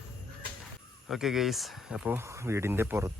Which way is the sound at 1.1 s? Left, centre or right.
Centre.